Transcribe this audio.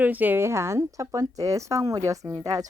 제외한 첫 번째 수확물이었습니다.